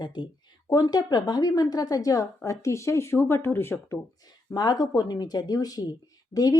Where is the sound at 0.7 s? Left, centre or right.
Left.